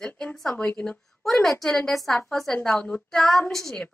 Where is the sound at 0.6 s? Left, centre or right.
Centre.